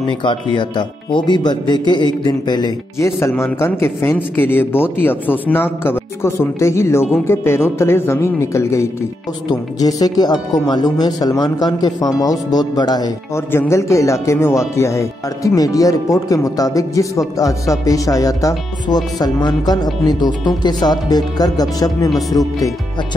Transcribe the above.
ने काट लिया था, वो भी बर्थडे के एक दिन पहले। ये सलमान खान के फैंस के लिए बहुत ही अफसोसनाक खबर। इसको सुनते ही लोगों के पैरों तले जमीन निकल गई थी। दोस्तों, जैसे कि आपको मालूम है, सलमान खान के फार्म हाउस बहुत बड़ा है और जंगल के इलाके में वाकिया है। भारतीय मीडिया रिपोर्ट के मुताबिक जिस वक्त हादसा पेश आया था उस वक्त सलमान खान अपने दोस्तों के साथ बैठकर गपशप में मसरूफ थे।